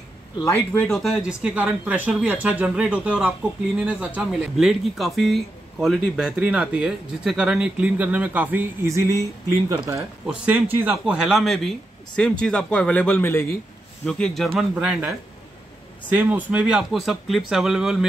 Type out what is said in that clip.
Light weight होता है, जिसके कारण प्रेशर भी अच्छा जनरेट होता है और आपको क्लीनिनेस अच्छा मिले। ब्लेड की काफी क्वालिटी बेहतरीन आती है, जिसके कारण ये क्लीन करने में काफी इजीली क्लीन करता है। और सेम चीज आपको हेला में भी सेम चीज आपको अवेलेबल मिलेगी, जो कि एक जर्मन ब्रांड है। सेम उसमें भी आपको सब क्लिप्स अवेलेबल।